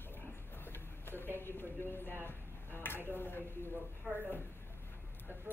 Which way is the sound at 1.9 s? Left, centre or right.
Left.